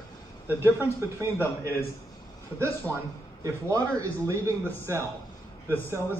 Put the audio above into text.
The difference between them is, for this one, if water is leaving the cell, the cell is